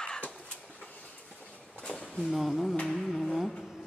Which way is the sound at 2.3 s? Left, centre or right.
Centre.